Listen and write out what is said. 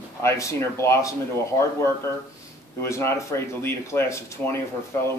I have seen her blossom into a hard worker who is not afraid to lead a class of 20 of her fellow